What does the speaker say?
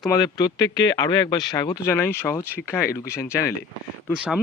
তোমাদের প্রত্যেককে আরও একবার স্বাগত জানাই সহজ শিক্ষা এডুকেশন চ্যানেলে। তো সামনে।